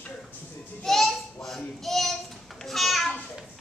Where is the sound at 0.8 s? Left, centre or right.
Centre.